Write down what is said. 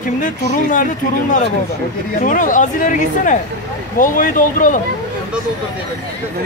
Kimde? Tuğrul nerede? Tuğrul'un araba orada. Tuğrul az ileri gitsene. Volvo'yu dolduralım.